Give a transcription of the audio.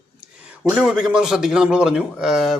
ഉള്ളി മൂപ്പിക്കുമ്പോൾ ശ്രദ്ധിക്കണം, നമ്മൾ പറഞ്ഞു.